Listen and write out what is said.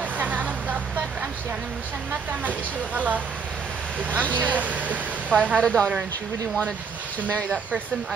يعني أنا بدي أضطر أمشي، يعني مشان ما تعمل إشي الغلط. If I had a daughter and she really wanted to marry that person, I